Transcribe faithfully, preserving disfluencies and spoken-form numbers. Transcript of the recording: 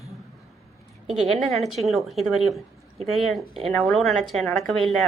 நீங்கள் என்ன நினச்சிங்களோ இதுவரையும் இதுவரையும் நான் அவ்வளோ நினச்சேன், நடக்கவே இல்லை.